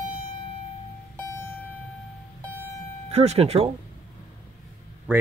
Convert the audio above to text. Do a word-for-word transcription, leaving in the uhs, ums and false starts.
Cruise control.